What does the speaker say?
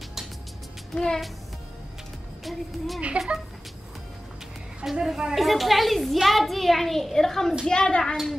2. 3 2. إذا طلع لي زيادة، يعني رقم زيادة عن.